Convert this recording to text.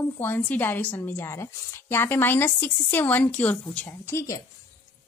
कौन सी डायरेक्शन में जा रहा है। यहाँ पे -6 से 1 की ओर पूछा है, ठीक है।